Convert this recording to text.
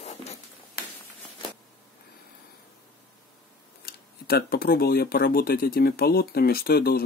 Итак, попробовал я поработать этими полотнами. Что я должен